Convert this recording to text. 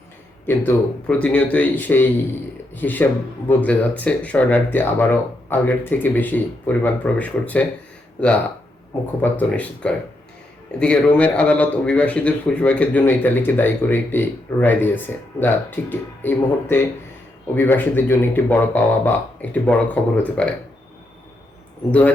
কিন্তু প্রতিনিয়তই সেই হিসাব বদলে যাচ্ছে। শরণার্থী আবারও আগের থেকে বেশি পরিমাণ প্রবেশ করছে, যা মুখপাত্র নিশ্চিত করে। এদিকে রোমের আদালত অভিবাসীদের পুশব্যাকের জন্য ইতালিকে দায়ী করে একটি রায় দিয়েছে, যা ঠিক এই মুহূর্তে অভিবাসীদের জন্য একটি বড় পাওয়া বা একটি বড় খবর হতে পারে।